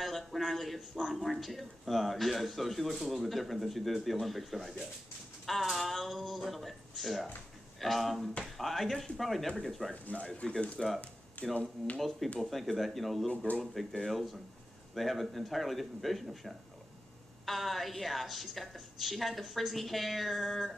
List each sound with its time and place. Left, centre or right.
0.0 s speech: centre
10.2 s speech: centre
12.4 s speech: centre